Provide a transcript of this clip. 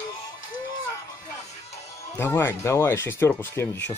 Давай, давай, шестерку с кем-нибудь еще.